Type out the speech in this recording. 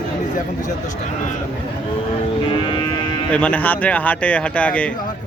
নিজে এখন 2-4 10 টাকা। ওই মানে হাটে হাটে হাটে আগে। আমার।